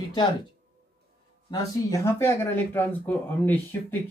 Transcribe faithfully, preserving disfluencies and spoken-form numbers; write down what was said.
Charge. Now see, यहाँ पे अगर इलेक्ट्रॉन्स को हमने शिफ्ट।